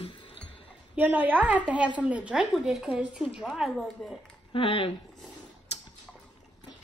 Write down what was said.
You know, y'all have to have something to drink with this because it's too dry a little bit.